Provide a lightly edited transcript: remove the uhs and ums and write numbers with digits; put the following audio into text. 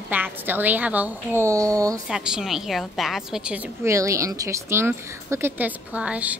Bats though, they have a whole section right here of bats, which is really interesting. Look at this plush.